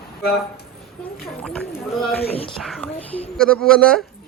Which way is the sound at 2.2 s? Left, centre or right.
Centre.